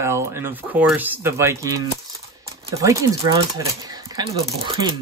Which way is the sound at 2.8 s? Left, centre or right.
Centre.